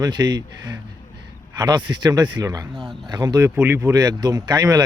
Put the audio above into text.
সেই হাঁটার সিস্টেমটাই ছিল না। এখন তো এই পলি পরে একদম কাইমেলা।